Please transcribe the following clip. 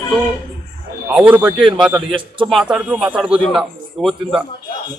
ಅವ್ರ ಬಗ್ಗೆ ಏನು ಮಾತಾಡಿ, ಎಷ್ಟು ಮಾತಾಡಿದ್ರು ಮಾತಾಡ್ಬೋದಿಲ್ಲ ಇವತ್ತಿಂದ.